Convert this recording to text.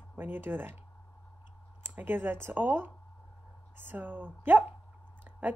when you do that. I guess that's all. So, yep.